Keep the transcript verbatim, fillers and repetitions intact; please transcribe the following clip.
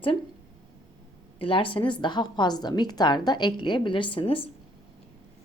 Dilerseniz daha fazla miktarda ekleyebilirsiniz.